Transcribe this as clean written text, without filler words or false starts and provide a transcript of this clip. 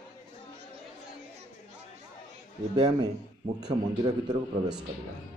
ଏବେ ଆମେ ମୁଖ୍ୟ ମନ୍ଦିର ଭିତରକୁ ପ୍ରବେଶ କରିବା।